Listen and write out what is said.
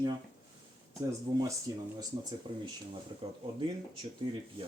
Це з двома стінами. Ось на це приміщення, наприклад, 1, 4, 5.